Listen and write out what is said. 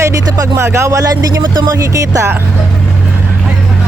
Dito pag maga, wala, hindi nyo mo ito makikita.